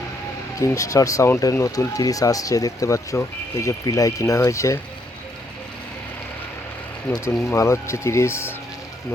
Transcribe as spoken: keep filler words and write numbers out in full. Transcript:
কিংস্টার সাউন্ডের নতুন তিরিশ আসছে, দেখতে পাচ্ছ। এই যে পিলাই কিনা হয়েছে, নতুন মাল হচ্ছে তিরিশ।